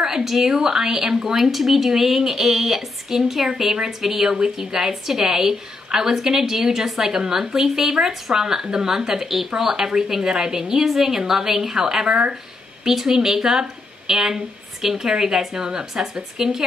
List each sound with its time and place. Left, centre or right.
0.2 s a woman's voice: centre
0.5 s a woman's voice: centre
1.2 s a woman's voice: centre
12.1 s speech: right
12.8 s a woman's voice: centre